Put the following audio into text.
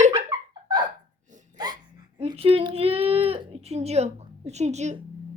Üçüncü yok. Üçüncü.